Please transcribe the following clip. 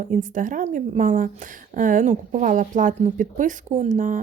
Інстаграмі, ну, купувала платну підписку на.